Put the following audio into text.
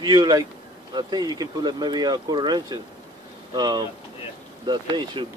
You like, I think you can put like maybe a quarter inch. That thing should.